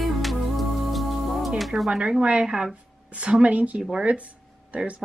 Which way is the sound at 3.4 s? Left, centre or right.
Right.